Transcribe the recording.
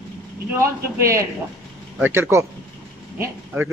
Une 11 BL. Avec quel coffre? Hein? Avec.